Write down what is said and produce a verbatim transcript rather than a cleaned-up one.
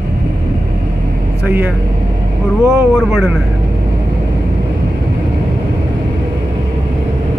सही है। और वो ओवरबर्डन है।